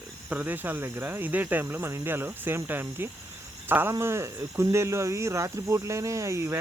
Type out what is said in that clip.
ప్రదేశాల దగ్గర ఇదే టైంలో మన ఇండియాలో సేమ్ టైంకి చాలా కుందేళ్ళు అవి రాత్రిపూట్లనే అవి.